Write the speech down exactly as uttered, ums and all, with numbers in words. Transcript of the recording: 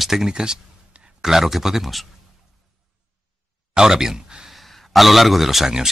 Técnicas? Claro que podemos. Ahora bien, a lo largo de los años,